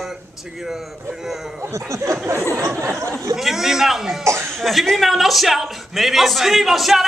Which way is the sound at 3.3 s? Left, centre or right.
Centre.